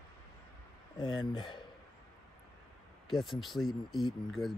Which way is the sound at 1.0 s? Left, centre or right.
Centre.